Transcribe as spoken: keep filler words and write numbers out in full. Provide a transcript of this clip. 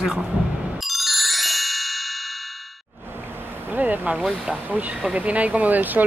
Hijo. No le des más vueltas. Uy, porque tiene ahí como del sol.